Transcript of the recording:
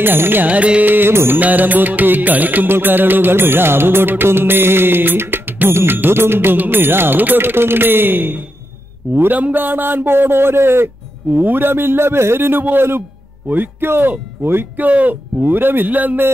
ഞങ്ങാരേ മുന്നരം പൊത്തി കളിക്കുമ്പോൾ കരളുകൾ മിഴാവ് കൊട്ടുന്നേ, ദും ദും മിഴാവ് കൊട്ടുന്നേ. പൂരം കാണാൻ പോണോരെ പൂരമില്ല പേരിനു പോലും, പൊയ്ക്കോ പൊയ്ക്കോ പൂരമില്ലെന്നേ.